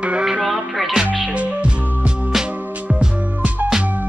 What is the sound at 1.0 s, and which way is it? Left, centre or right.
Music, right.